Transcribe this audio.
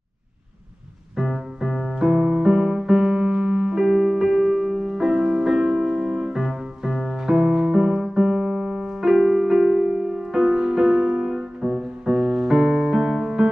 (no speech)